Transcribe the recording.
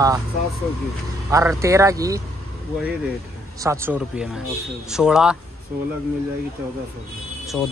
700 की। और 13 की? वही रेट है। 700 रुपये में। 700। 16? 16 की मिल जाएगी 1400 की।